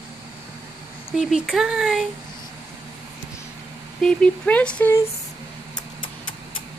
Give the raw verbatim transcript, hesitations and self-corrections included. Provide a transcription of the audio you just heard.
Baby Kai. Baby Precious.